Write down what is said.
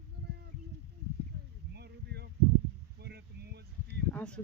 असू.